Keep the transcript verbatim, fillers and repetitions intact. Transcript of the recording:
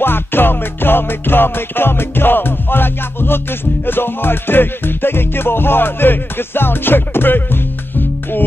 I come and come and come and come and come. All I got for hookers is a hard dick. They can give a hard lick, cause I don't trick prick.